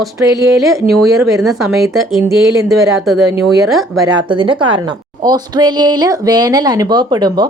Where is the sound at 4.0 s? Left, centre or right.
Centre.